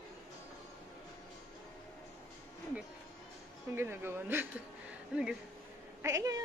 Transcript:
Anong ginagawa na? Ay, ay, ay.